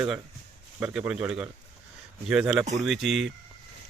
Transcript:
काढ, बारक्या पोरांची वाडी काढ. झेळ झाला पूर्वीची.